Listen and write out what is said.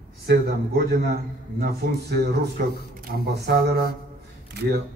7 godina na funkciji ruskog ambasadora je.